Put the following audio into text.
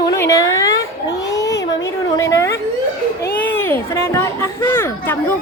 หน่อยนะ นี่มามี่ดูหนูหน่อยนะ นี่แสดงรอยอ่ะฮะจำรูป